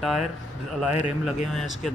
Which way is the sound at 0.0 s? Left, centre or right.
Centre.